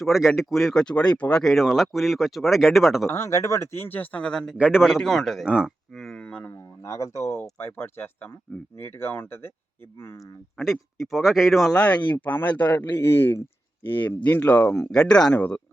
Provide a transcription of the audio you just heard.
కూడా గడ్డి కూలీల ఖర్చు కూడా ఈ పొగాకు వేయడం వల్ల కూలీల ఖర్చు కూడా గడ్డి పట్టదు. గడ్డి పట్టు తీయించేస్తాం కదండి, గడ్డి పట్టదు, నీట్గా ఉంటది. మనము నాగలతో పైపాటు చేస్తాము, నీట్గా ఉంటది. అంటే ఈ పొగాకు వేయడం వల్ల ఈ పామాయిల్ తోటలు ఈ దీంట్లో గడ్డి రానివ్వదు.